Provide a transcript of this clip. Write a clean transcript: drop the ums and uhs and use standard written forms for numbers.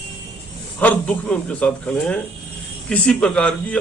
हर दुख में उनके साथ खड़े हैं। किसी प्रकार की।